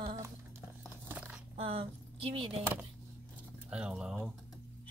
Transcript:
Give me a name. I don't know.